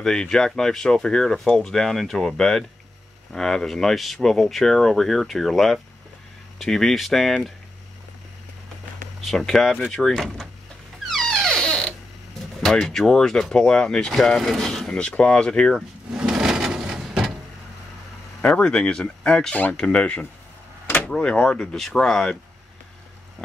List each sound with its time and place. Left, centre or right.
0.0 s speech: centre
9.2 s speech: centre
11.1 s a sound: centre
12.6 s speech: centre
15.0 s speech: centre
16.1 s wood: centre
18.4 s speech: centre
19.5 s speech: left; by 22.3 s centre